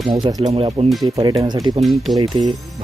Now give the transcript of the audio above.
पाऊस असल्यामुळे आपण इथे पर्यटनासाठी पण थोडं इथे.